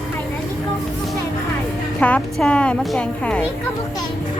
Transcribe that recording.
ไข่แล้วนี่ก็หม้อแกงไข่ ครับใช่มะแกงไข่ นี่ก็หม้อแกงไข่